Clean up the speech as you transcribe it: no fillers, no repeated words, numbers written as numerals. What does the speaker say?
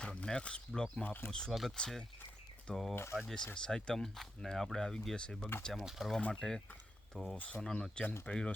Next બ્લોકમાં આપનું સ્વાગત છે. તો આજે છે સાયતમ અને આપણે આવી ગયા છે બગીચામાં ફરવા માટે. તો સોનાનો ચેન પહેર્યો.